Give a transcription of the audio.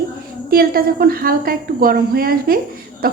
তেলটা যখন হালকা একটু গরম হয়ে আসবে তখন।